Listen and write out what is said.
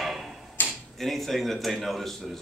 Anything that they notice that is